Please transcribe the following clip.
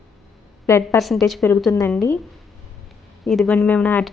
Blood percentage పెరుగుతుందండి. ఇదిగోండి మేము నాటి.